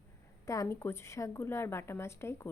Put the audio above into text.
তা আমি কচু শাকগুলো আর বাটা মাছটাই।